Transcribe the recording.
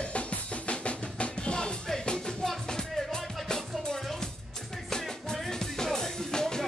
State, put your pockets in the air. Don't act like y'all somewhere else. This ain't San Fran. This ain't New York.